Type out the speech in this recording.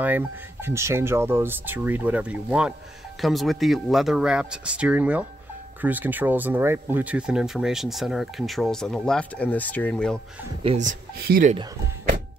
You can change all those to read whatever you want. Comes with the leather-wrapped steering wheel, cruise controls on the right, Bluetooth and information center controls on the left, and this steering wheel is heated.